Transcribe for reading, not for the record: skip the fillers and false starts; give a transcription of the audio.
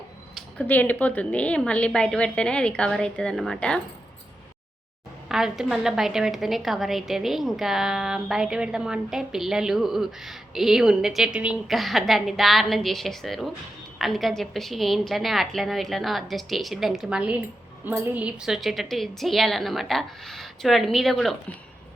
కొద్దిగా ఎండిపోతుంది, మళ్ళీ బయట పెడితేనే అది కవర్ అవుతుంది అన్నమాట. అది మళ్ళీ బయట పెడితేనే కవర్ అవుతుంది. ఇంకా బయట పెడదామంటే పిల్లలు ఈ ఉన్న చెట్టుని ఇంకా దాన్ని దారుణం చేసేస్తారు. అందుకని చెప్పేసి ఇంట్లోనే అట్లనో ఇట్లనో అడ్జస్ట్ చేసి దానికి మళ్ళీ మళ్ళీ లీవ్స్ వచ్చేటట్టు చేయాలన్నమాట. చూడండి మీద కూడా.